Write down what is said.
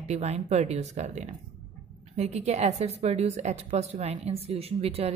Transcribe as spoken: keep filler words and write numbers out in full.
Negative ion produce کردے نیں۔ فیر کی کہ acids produce H positive ion in solution which are.